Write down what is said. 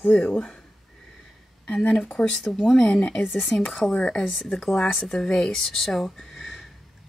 Blue. And then of course the woman is the same color as the glass of the vase, so.